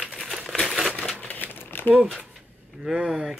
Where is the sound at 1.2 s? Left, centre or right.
Left.